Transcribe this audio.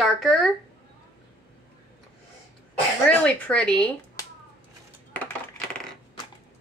Darker. Really pretty.